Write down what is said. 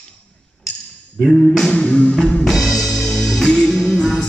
Do, do, do, do.